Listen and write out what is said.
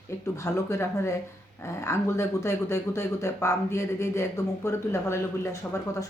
একটু ভালো করে আপনারা আঙ্গুল দিয়ে গুতায় গুতায় গুতায় গুতায় পাম দিয়ে দিয়ে দিয়ে একদম উপরে তুলে ফেলাইলো বললে সবার কথা।